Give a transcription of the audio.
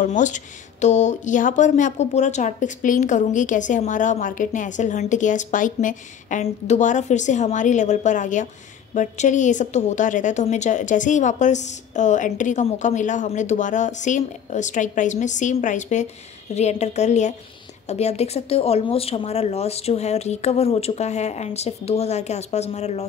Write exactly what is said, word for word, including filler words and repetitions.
Almost. तो यहाँ पर मैं आपको पूरा चार्ट पे एक्सप्लेन करूँगी कैसे हमारा मार्केट ने एस एल हंट किया स्पाइक में एंड दोबारा फिर से हमारी लेवल पर आ गया। बट चलिए ये सब तो होता रहता है। तो हमें जैसे ही वापस एंट्री का मौका मिला, हमने दोबारा same strike price में सेम प्राइस पे री एंटर कर लिया। अभी आप देख सकते हो ऑलमोस्ट हमारा लॉस जो है रिकवर हो चुका है एंड सिर्फ दो हज़ार के आसपास हमारा लॉस।